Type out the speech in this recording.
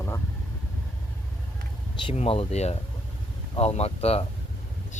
Çin malı diye almakta.